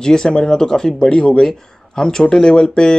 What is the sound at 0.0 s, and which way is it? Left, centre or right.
Speech, centre.